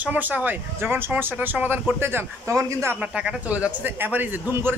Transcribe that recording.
সমস্যা হয়, যখন সমস্যাটার সমাধান করতে যান তখন কিন্তু আপনার টাকাটা চলে যাচ্ছে যে অ্যাভারেজে দুম করে।